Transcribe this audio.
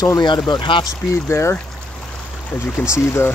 It's only at about half speed there. As you can see, the